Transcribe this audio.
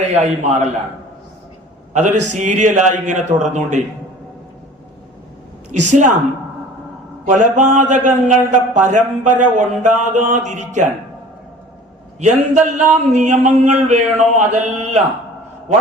മാറലാണ്. അതൊരു സീരിയലായി ഇങ്ങനെ തുടർന്നുകൊണ്ടേയിരിക്കും. ഇസ്ലാം കൊലപാതകങ്ങളുടെ പരമ്പര ഉണ്ടാകാതിരിക്കാൻ എന്തെല്ലാം നിയമങ്ങൾ വേണോ അതെല്ലാം.